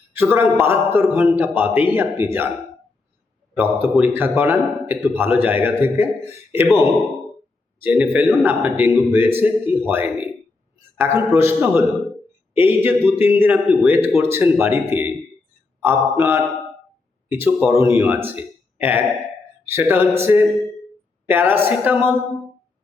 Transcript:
সুতরাং 72 ঘন্টা বাদেই আপনি যান, রক্ত পরীক্ষা করান একটু ভালো জায়গা থেকে এবং জেনে ফেলুন আপনার ডেঙ্গু হয়েছে কি হয়নি। এখন প্রশ্ন হলো, এই যে 2-3 দিন আপনি ওয়েট করছেন বাড়িতে, আপনার কিছু করণীয় আছে। এক, সেটা হচ্ছে প্যারাসিটামল।